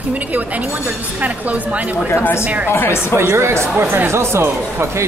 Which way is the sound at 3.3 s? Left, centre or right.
Right.